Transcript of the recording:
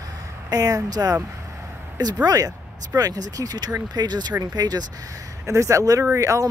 And it's brilliant. It's brilliant because it keeps you turning pages, turning pages. And there's that literary element.